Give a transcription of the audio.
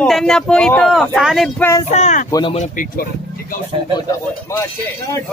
Time na po ito. Sanib pwersa. Kunan mo ng picture. Ikaw sugod ako. Mga che.